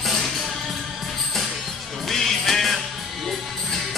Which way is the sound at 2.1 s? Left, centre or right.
Centre.